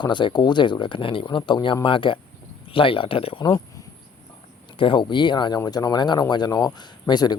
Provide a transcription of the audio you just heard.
80 90ဆိုတဲ့ဂဏန်းတွေပေါ့နော်3ည market လိုက်လာတတ်တယ်ပေါ့နော်ကဲဟုတ်ပြီ။အဲ့ဒါကြောင့်မို့ကျွန်တော်မနေ့ကတော့ကကျွန်တော်မိတ်ဆွေတွေ